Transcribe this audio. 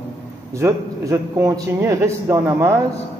Zot, zot kontigne res dan namaz.